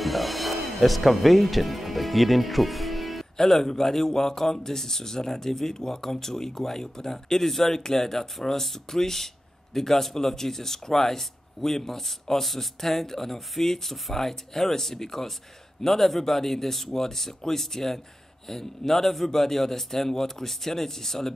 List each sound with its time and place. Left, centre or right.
0.0 s music: centre
3.3 s speech: centre